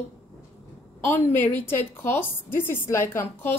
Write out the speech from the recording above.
Unmerited cost. This is like cost.